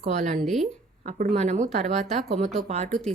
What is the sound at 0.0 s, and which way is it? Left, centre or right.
Speech, right.